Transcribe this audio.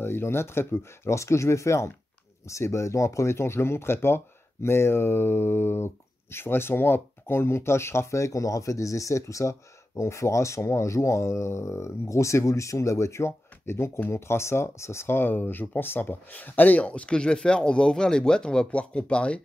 Il en a très peu. Alors ce que je vais faire, c'est dans un premier temps, je ne le montrerai pas, mais je ferai sûrement, quand le montage sera fait, qu'on aura fait des essais, tout ça, on fera sûrement un jour une grosse évolution de la voiture. Et donc on montera ça, ça sera, je pense, sympa. Allez, ce que je vais faire, on va ouvrir les boîtes, on va pouvoir comparer.